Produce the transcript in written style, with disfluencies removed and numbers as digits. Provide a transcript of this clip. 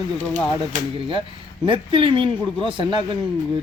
சொல்கிறவங்க ஆர்டர் பண்ணிக்கிறீங்க. நெத்திலி மீன் கொடுக்குறோம். சென்னாக்கன்.